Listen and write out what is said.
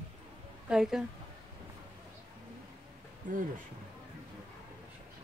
Kijken. Nee, dat is.